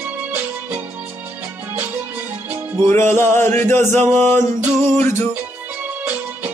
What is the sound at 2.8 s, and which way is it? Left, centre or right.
Music, left.